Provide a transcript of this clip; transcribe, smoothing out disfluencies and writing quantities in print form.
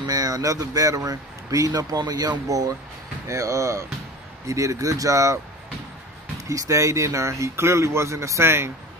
Man, another veteran beating up on a young boy, and he did a good job. He stayed in there. He clearly wasn't the same.